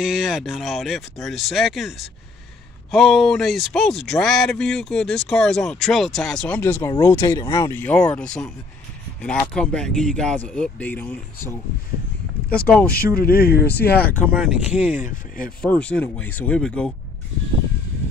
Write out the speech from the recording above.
I done all that for 30 seconds. Oh, now you're supposed to drive the vehicle. This car is on a trailer tie, so I'm just gonna rotate it around the yard or something. And I'll come back and give you guys an update on it. So let's go and shoot it in here and see how it come out in the can at first anyway. So here we go.